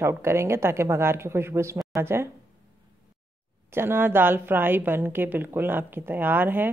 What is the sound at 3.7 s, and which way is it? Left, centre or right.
A woman's voice, right.